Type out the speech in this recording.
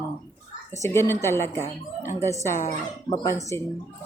Kasi ganun talaga hanggang sa mapansin.